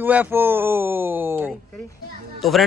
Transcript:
UFO। तो फ्रेंड।